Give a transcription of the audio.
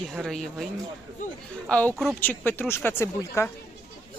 Гривень. А укропчик, петрушка, цибулька?